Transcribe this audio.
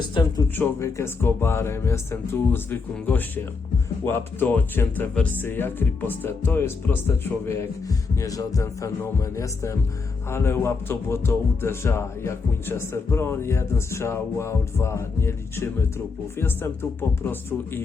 Jestem tu człowiek Escobarem, jestem tu zwykłym gościem. Łap to, cięte wersy jak ripostę, to jest proste człowiek, nie żaden fenomen jestem, ale łap to, bo to uderza jak Winchester broń, jeden strzał, wow, dwa, nie liczymy trupów. Jestem tu po prostu i